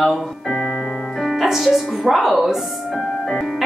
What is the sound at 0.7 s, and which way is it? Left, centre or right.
Keyboard, left.